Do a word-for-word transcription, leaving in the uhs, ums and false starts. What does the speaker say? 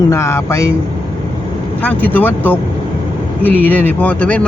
หน้าไป ทางทิศตะวันตก อีหลีเลยนี่เพราะตะเวนมัน